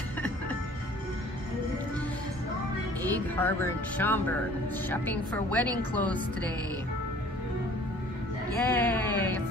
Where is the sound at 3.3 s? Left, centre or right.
Centre.